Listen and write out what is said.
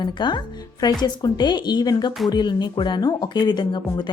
కనుక ఫ్రై చేసుకుంటే ఈవెన్గా పూరీలన్నీ కూడాను ఒకే విధంగా పొంగుతాయి.